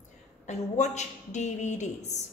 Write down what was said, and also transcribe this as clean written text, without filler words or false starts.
And watch DVDs.